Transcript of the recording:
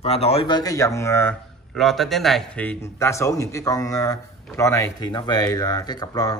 Và đối với cái dòng loa Technics này thì đa số những cái con loa này thì nó về là cái cặp loa.